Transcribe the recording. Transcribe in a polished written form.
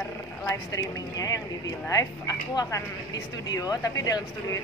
Live streamingnya yang di V Live, aku akan di studio, tapi dalam studio.